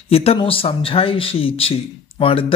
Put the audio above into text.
ఇతను సంజాయిషి ఇచ్చి వాళ్ళిద్దరి.